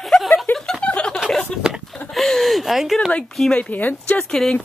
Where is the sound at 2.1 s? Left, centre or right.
Centre.